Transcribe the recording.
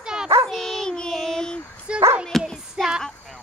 Stop singing, so make it stop.